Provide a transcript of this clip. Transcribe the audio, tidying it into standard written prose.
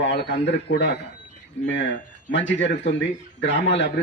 వాళ్ళకందరికి కూడా మంచి జరుగుతుంది. గ్రామాల అభివృద్ధి.